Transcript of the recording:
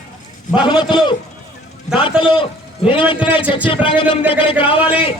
బహుమతులు దాతలు వెంటనే చర్చి ప్రాంగణం దగ్గరికి రావాలి.